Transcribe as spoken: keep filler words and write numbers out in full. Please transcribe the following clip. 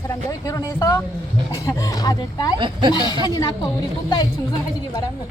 사람들 결혼해서 아들, 딸 많이 낳고 우리 국가에 충성하시기 바랍니다.